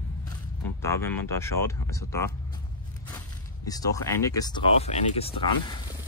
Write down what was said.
Und da, wenn man da schaut, also da ist doch einiges drauf, einiges dran.